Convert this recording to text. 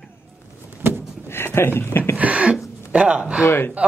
Ya. Way.